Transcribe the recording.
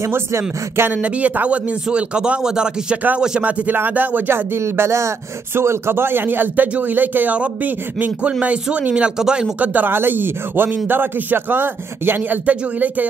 مسلم. كان النبي يتعوذ من سوء القضاء ودرك الشقاء وشماتة الأعداء وجهد البلاء. سوء القضاء يعني ألتجئ إليك يا ربي من كل ما يسوءني من القضاء المقدر علي، ومن درك الشقاء يعني ألتجئ إليك يا